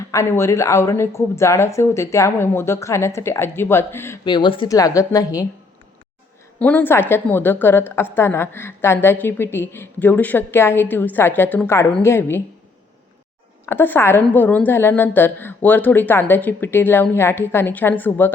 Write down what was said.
आणि वरील आवरण हे खूप जाड असे होते, त्यामुळे मोदक खाण्यासाठी अजिबात व्यवस्थित लागत नाही. म्हणून साच्यात मोदक करत असताना तांदळाची पिठी जेवढी शक्य आहे तेवढी साच्यातून काढून घ्यावी. आता सारण भरून झाल्यानंतर वर थोडी तांदळाची पिठी लावून ह्या ठिकाणी छान सुबक.